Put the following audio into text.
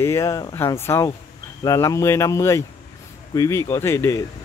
Hàng sau là 50-50. Quý vị có thể để.